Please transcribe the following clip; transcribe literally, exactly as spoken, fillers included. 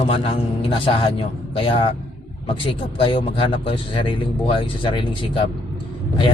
Man ang inasahan nyo. Kaya magsikap kayo, maghanap kayo sa sariling buhay, sa sariling sikap. Ayan.